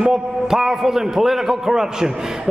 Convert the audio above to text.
More powerful than political corruption.